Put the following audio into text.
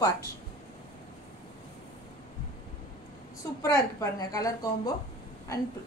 Part சூப்பராக இருக்கு பாருங்க. Colour combo and.